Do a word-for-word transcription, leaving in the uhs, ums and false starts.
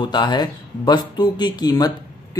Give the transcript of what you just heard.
होता है वस्तु की कीमत।